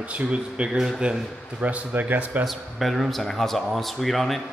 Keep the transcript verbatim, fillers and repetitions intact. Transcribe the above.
Two is bigger than the rest of the guest best bedrooms, and it has an ensuite on it.